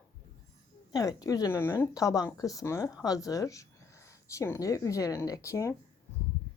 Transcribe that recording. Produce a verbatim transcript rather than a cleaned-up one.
Evet, üzümümün taban kısmı hazır. Şimdi üzerindeki